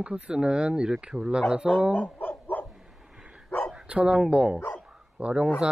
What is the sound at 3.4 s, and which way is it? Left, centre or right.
Bow-wow, left.